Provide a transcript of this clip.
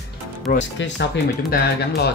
Rồi sau khi mà chúng ta gắn loa.